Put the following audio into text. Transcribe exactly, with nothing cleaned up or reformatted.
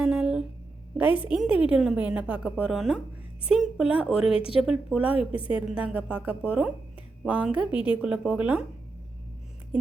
Channel. Guys, இந்த வீடியோவில் நம்ம என்ன பார்க்க போகிறோன்னா, சிம்பிளாக ஒரு வெஜிடபிள் புலாவ் எப்படி செய்கிறதுன்னு அங்கே பார்க்க போகிறோம். வாங்க வீடியோக்குள்ளே போகலாம்.